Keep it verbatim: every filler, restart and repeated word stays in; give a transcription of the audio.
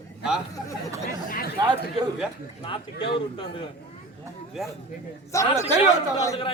ஆ? நாத்து கேவுரு. நாத்து கேவுரு விட்டு வந்துக்கிறேன். நல்லா தெளிவா சொல்றேன். வந்துக்கிறேன்.